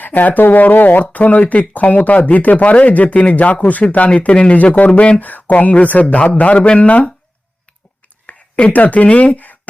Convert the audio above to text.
এত বড় অর্থনৈতিক ক্ষমতা দিতে পারে যে তিনি যা খুশি তা তিনি নিজে করবেন, কংগ্রেসের ধার ধারবেন না। এটা তিনি।